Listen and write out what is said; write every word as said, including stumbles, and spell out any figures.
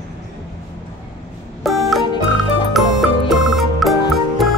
Ngene-ngene iki sak mlebu ya dudu kelas.